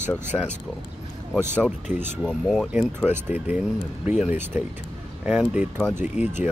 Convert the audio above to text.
Successful. Authorities were more interested in real estate, and it was easier.